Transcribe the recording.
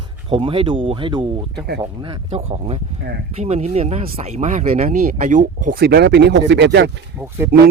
ผมให้ดูเจ้าของหน้าเจ้าของนะ พี่มณิษฐ์เนี่ยหน้าใสมากเลยนะนี่อายุ 60 แล้วนะปีนี้ 61ยัง 60